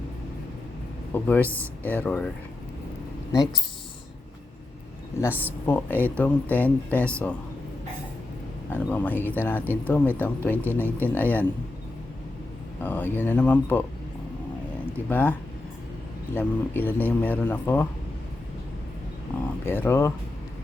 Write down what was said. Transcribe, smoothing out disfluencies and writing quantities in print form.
Obverse error. Next. Last po itong 10 peso. Ano ba makikita natin to? May taong 2019. Ayan. Oh, yun na naman po. Ayan, di ba? Ilan na yung meron ako? Oh, pero